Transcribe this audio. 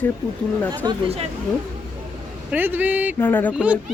পুতুল নাচের বলতে পারো, নানা রকমের।